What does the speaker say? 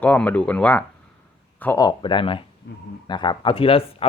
ก็มาดูกันว่า เขาออกไปได้ไหม นะครับ เอาทีละเอา